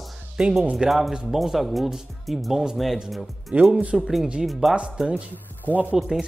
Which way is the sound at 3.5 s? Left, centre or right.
Right.